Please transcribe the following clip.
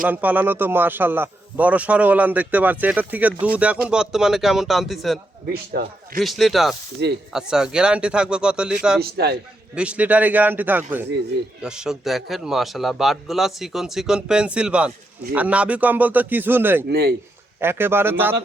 ওলান পালানো তো মাশাল্লাহ বড় সড়ো ওলান দেখতে পাচ্ছি। এটা থেকে দুধ এখন বর্তমানে কেমন টানতেছেন? 20টা। 20 লিটার? জি। আচ্ছা, গ্যারান্টি থাকবে কত লিটার? 20টাই। 20 লিটারই গ্যারান্টি থাকবে। জি জি। দর্শক দেখেন মাশাল্লাহ, বাটগুলা চিকন চিকন পেন্সিল বান, আর নাভি কম্বল তো কিছু নেই। নেই। একেবারে।